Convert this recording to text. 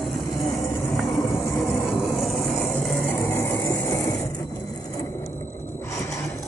(no speech)